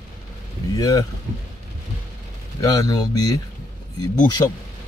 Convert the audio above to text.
Yeah. You know, B. He bush up.